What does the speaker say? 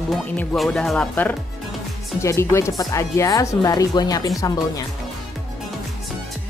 Ini gue udah lapar, jadi gue cepet aja sembari gue nyiapin sambelnya.